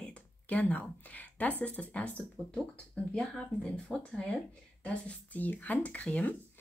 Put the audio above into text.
Genau, das ist das erste Produkt und wir haben den Vorteil, das ist die Handcreme.